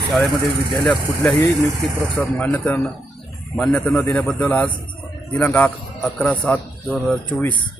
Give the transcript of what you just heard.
शाळेमध्ये विद्यालयात कुठल्याही नियुक्ती प्रस्तावात मान्यता न देण्याबद्दल आज दिनांक 11/7/2024.